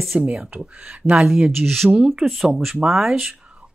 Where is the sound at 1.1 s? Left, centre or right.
Centre.